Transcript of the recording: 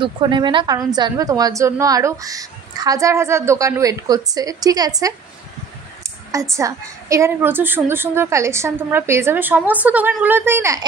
দুঃখ নেবে না, কারণ জানবে তোমার জন্য আরও হাজার হাজার দোকান ওয়েট করছে, ঠিক আছে? আচ্ছা, এখানে প্রচুর সুন্দর সুন্দর কালেকশান তোমরা পেয়ে যাবে সমস্ত দোকানগুলোতেই না।